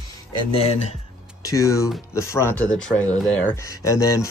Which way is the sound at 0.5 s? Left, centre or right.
Centre.